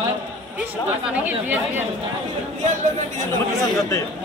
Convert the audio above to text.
Bishi koise naki? Beer, beer.